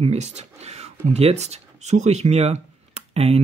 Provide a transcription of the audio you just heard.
Ist. Und jetzt suche ich mir ein